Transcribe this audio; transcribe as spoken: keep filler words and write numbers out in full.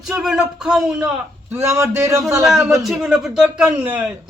Seven up খামু না। তুই আমার দেরাম চালাকি না, আমার করলি। সেভেন আপের দরকার নেই।